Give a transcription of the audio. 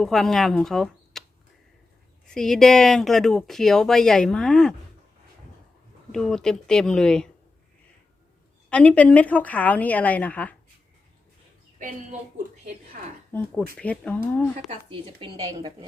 ดูความงามของเขา สีแดงกระดูกเขียวใบใหญ่มาก ดูเต็มๆเลย อันนี้เป็นเม็ดขาวๆนี่อะไรนะคะ เป็นมงกุฎเพชรค่ะ มงกุฎเพชร อ๋อ ถ้ากัดสีจะเป็นแดงแบบนี้